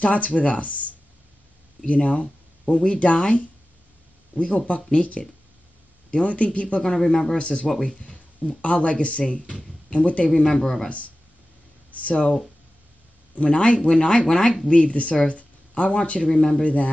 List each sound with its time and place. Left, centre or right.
0.0 s speech: left
4.9 s speech: left
6.8 s speech: centre
7.3 s speech: left
10.3 s speech: centre
11.9 s speech: left
13.3 s speech: left
14.7 s speech: left
16.2 s speech: centre
16.6 s speech: left